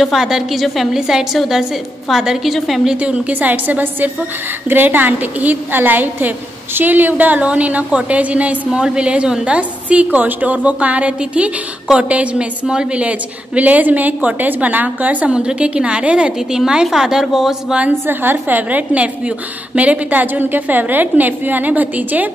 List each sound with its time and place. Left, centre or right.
0.0 s a woman's voice: centre
3.0 s a woman's voice: right; by 17.7 s centre
18.0 s a woman's voice: right